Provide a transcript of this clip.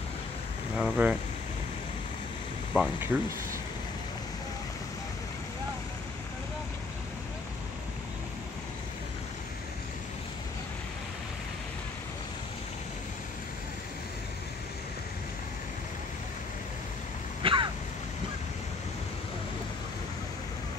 Här har vi ett bankhus.